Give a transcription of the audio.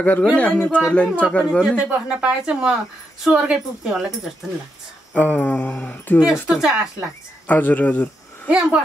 गर्ने, आफ्नो छोरीलाई पनि चकार गर्ने। त्यतै बस्न पाए चाहिँ म स्वर्गै पुग्थेँ होला कि जस्तो नि लाग्छ। त्यस्तो चाहिँ आश लाग्छ। हजुर हजुर। यहाँ।